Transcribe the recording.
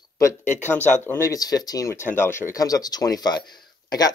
But it comes out, or maybe it's 15 with $10 shipping. It comes out to 25. I got